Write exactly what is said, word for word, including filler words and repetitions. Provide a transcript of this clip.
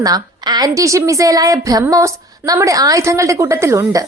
Anti-ship മിസൈലായ BrahMos നമ്മുടെ ആയുധങ്ങളുടെ കൂട്ടത്തിലുണ്ട്.